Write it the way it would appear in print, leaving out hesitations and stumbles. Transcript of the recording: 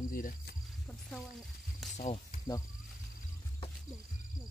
Gì đây? Con sâu anh ạ. Sâu à? Đâu? Để.